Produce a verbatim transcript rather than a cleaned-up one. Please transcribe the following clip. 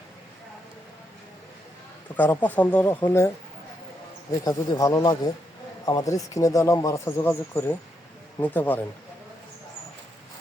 তো কারো পছন্দ হলে, দেখা যদি ভালো লাগে, আমাদের স্ক্রিনে দেওয়া নাম্বার আছে, যোগাযোগ করে নিতে পারেন।